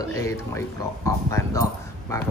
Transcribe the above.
A ថ្មីប្រអប់តែម្ដងបាទ។